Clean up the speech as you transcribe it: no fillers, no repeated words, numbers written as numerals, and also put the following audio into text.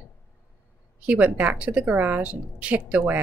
He went back to the garage and kicked the wagon.